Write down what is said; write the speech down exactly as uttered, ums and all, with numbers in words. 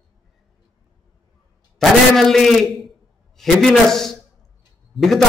ತಲೆಯಲ್ಲಿ ಹೆವಿನೆಸ್, ಬಿಗಿತ.